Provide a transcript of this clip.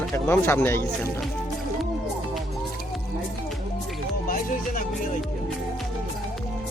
একদম সামনে আই গেছি আমরা।